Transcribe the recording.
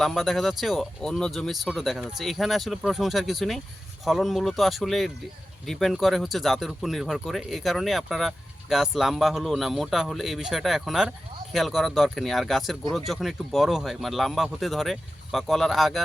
লম্বা দেখা যাচ্ছে, অন্য জমি ছোট দেখা যাচ্ছে। এখানে আসলে প্রশংসার কিছু নেই। ফলন মূলত আসলে ডিপেন্ড করে হচ্ছে জাতের উপর নির্ভর করে। এই কারণে আপনারা গাছ লম্বা হলো না মোটা হলো এই বিষয়টা এখন আর খেয়াল করার দরকার নেই। আর গাছের গ্রোথ যখন একটু বড় হয়, মানে লম্বা হতে ধরে বা কলার আগা।